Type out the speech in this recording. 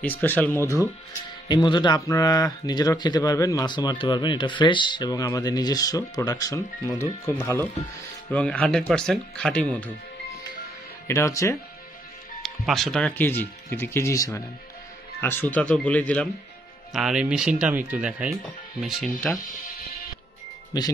Special মধু। এই মধুটা আপনারা নিজেরাও খেতে পারবেন, মাছও মারতে পারবেন। এটা ফ্রেশ এবং আমাদের নিজস্ব প্রোডাকশন মধু, খুব ভালো এবং 100% খাঁটি মধু। এটা হচ্ছে 500 টাকা কেজি, যদি কেজি হিসেবে নেন। আর সুতা তো বলেই দিলাম। আর এই মেশিনটা আমি একটু দেখাই। মেশিনটা।